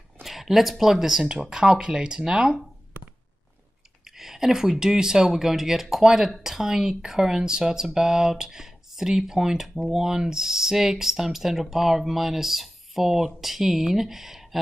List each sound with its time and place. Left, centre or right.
0.2 s speech: centre
4.0 s speech: centre